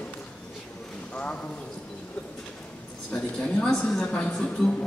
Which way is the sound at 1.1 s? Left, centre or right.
Centre.